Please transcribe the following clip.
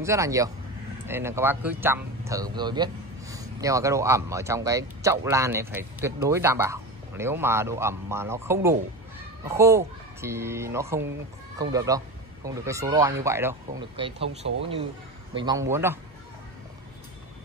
Rất là nhiều, nên là các bác cứ chăm thử rồi biết. Nhưng mà cái độ ẩm ở trong cái chậu lan này phải tuyệt đối đảm bảo. Nếu mà độ ẩm mà nó không đủ, nó khô thì nó không được đâu, không được cái số đo như vậy đâu, không được cái thông số như mình mong muốn đâu.